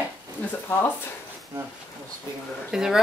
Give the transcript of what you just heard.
Is it paused? No, I'm speaking to the Is it